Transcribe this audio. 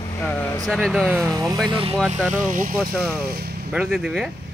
Sir, ಇದು 936 ಹೂಕೋಸು ಬೆಳೆದಿದ್ದೀವಿ.